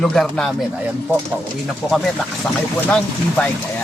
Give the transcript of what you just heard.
Lugar namin. Ayan po, pauwi na po kami. Nakasakay po ng e-bike. Ayan.